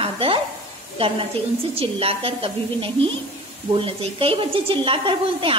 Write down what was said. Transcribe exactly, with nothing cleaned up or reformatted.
आदर करना चाहिए, उनसे चिल्लाकर कभी भी नहीं बोलना चाहिए। कई बच्चे चिल्लाकर बोलते हैं।